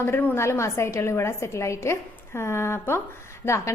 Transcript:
വന്നിട്ട് 3-4 മാസമായിട്ടുള്ളൂ ഇവിടെ സെറ്റിലായിട്ട്. അപ്പോൾ ഇതാ.